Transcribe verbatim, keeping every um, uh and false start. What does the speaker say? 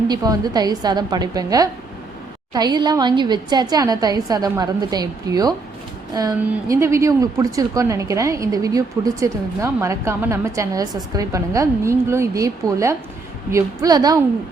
கண்டிப்பாக வந்து தயிர் சாதம் படைப்பேங்க. தயிர்லாம் வாங்கி வச்சாச்சு, ஆனால் தயிர் சாதம் மறந்துட்டேன் எப்படியோ. இந்த வீடியோ உங்களுக்கு பிடிச்சிருக்கோன்னு நினைக்கிறேன். இந்த வீடியோ பிடிச்சிருந்ததுன்னா மறக்காமல் நம்ம சேனலை சப்ஸ்கிரைப் பண்ணுங்கள். நீங்களும் இதே போல் எவ்வளோ தான்.